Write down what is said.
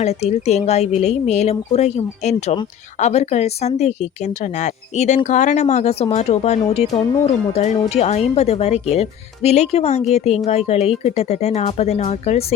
காலத்தில் தேங்காய் விலை மேலும் குறையும் என்றும் அவர்கள் சந்தேகிக்கின்றனர். இதன் காரணமாக சுமார் ரூபாய் 190 முதல் 150 வரையில் விலைக்கு வாங்கிய தேங்காய்களை கிட்டத்தட்ட 40 நாட்கள்.